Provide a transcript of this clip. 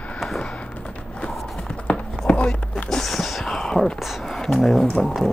Oh, it's hard. And I don't want to.